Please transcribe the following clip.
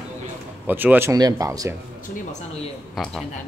我租个充电宝先。充电宝3楼也有。好好。前台。